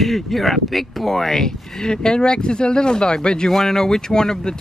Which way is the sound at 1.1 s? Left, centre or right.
Centre.